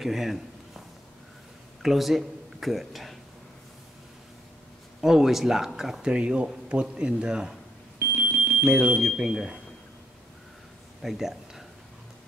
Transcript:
Your hand. Close it. Good. Always lock after you put in the middle of your finger. Like that.